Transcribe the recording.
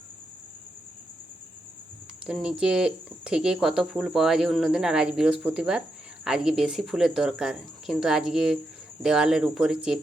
তো নিচে থেকে কত ফুল পাওয়া যায় অন্যদিন, আর আজ বৃহস্পতিবার, আজকে বেশি ফুলের দরকার, কিন্তু আজকে দেওয়ালের উপরে চেপে।